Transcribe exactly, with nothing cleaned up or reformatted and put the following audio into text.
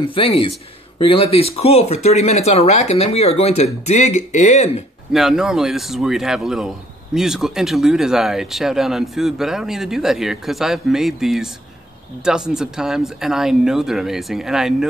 Thingies. We're gonna let these cool for thirty minutes on a rack, and then we are going to dig in. Now, normally this is where you'd have a little musical interlude as I chow down on food, but I don't need to do that here because I've made these dozens of times and I know they're amazing, and I know